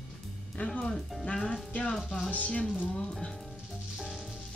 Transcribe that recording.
然后拿掉保鲜膜。